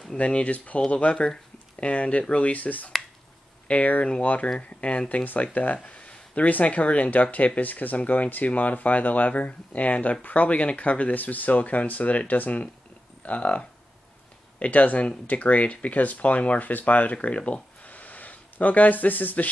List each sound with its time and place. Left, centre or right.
0.2 s speech: left
5.2 s speech: left